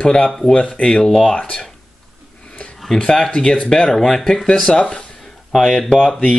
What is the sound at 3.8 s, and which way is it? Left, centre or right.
Speech, centre.